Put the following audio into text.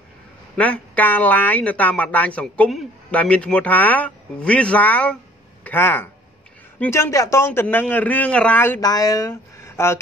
ណាការ live នៅតាមបណ្ដាញសង្គមដែលមានឈ្មោះថា Visual Car។ អញ្ចឹងតាក់ទងទៅនឹងរឿងរ៉ាវដែល